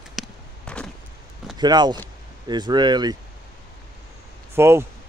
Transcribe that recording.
Canal is really full.